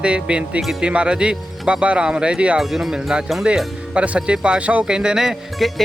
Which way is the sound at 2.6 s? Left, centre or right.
Centre.